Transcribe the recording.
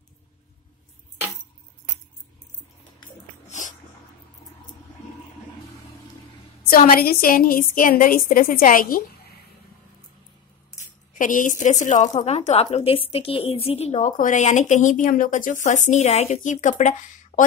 सो हमारी जो चेन है इसके अंदर इस तरह से जाएगी, फिर ये इस तरह से लॉक होगा। तो आप लोग देख सकते हैं कि ये इजीली लॉक हो रहा है, यानी कहीं भी हम लोग का जो फंस नहीं रहा है, क्योंकि कपड़ा। और